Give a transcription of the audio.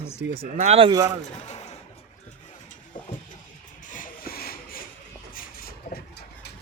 ঠিক আছে, না না, না।